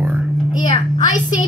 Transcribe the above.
Yeah, I see.